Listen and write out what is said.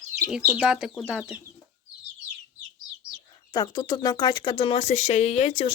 І куди ти, куди ти? Так, тут одна качка доносить ще яєць.